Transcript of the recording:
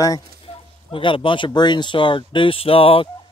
We got a bunch of breedings to our Deuce dog.